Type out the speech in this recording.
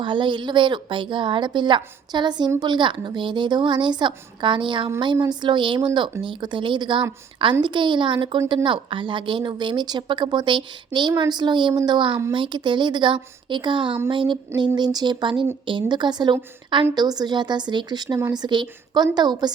వాళ్ళ ఇల్లు వేరు, పైగా ఆడపిల్ల. చాలా సింపుల్గా నువ్వేదేదో అనేసావు, కానీ ఆ అమ్మాయి మనసులో ఏముందో నీకు తెలియదుగా, అందుకే ఇలా అనుకుంటున్నావు. అలాగే నువ్వేమీ చెప్పకపోతే నీ మనసులో ఏముందో ఆ అమ్మాయికి తెలియదుగా, ఇక ఆ అమ్మాయిని నిందించే పని ఎందుకు అసలు అంటూ సుజాత శ్రీకృష్ణ మనసుకి కొంత.